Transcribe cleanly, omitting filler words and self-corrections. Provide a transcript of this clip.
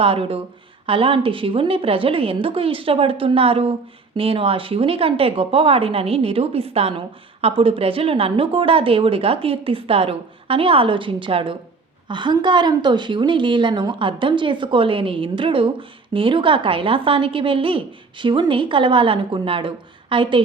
అహంకారుడు. అలాంటి శివుణ్ణి ప్రజలు ఎందుకు ఇష్టపడుతున్నారు? నేను ఆ శివుని కంటే గొప్పవాడినని నిరూపిస్తాను. అప్పుడు ప్రజలు నన్ను కూడా దేవుడిగా కీర్తిస్తారు అని ఆలోచించాడు. అహంకారంతో శివుని లీలను అర్థం చేసుకోలేని ఇంద్రుడు నేరుగా కైలాసానికి వెళ్ళి శివుణ్ణి కలవాలనుకున్నాడు. అయితే.